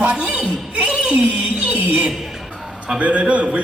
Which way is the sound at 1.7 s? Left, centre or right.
Right.